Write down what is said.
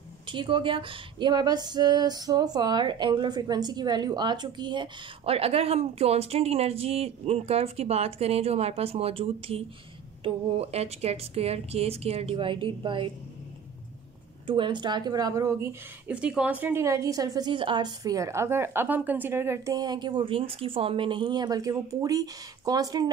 ठीक हो गया। ये हमारे पास सो फार एंगुलर फ्रीक्वेंसी की वैल्यू आ चुकी है। और अगर हम constant energy curve की बात करें जो हमारे पास मौजूद थी, तो वो h ket square k square divided by 2m star के बराबर होगी। If the constant energy surfaces are sphere, अगर अब हम कंसीडर करते हैं कि वो रिंग्स की फॉर्म में नहीं है बल्कि वो पूरी कांस्टेंट।